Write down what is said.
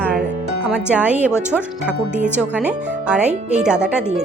আর আমার যাই এবছর ঠাকুর দিয়েছে ওখানে, আর এই দাদাটা দিয়েছে।